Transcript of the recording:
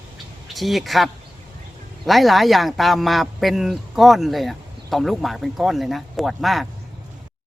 ฉี่ขัด หลาย ๆ อย่างตามมาเป็นก้อนเลยนะต่อมลูกหมากเป็นก้อนเลยนะปวดมาก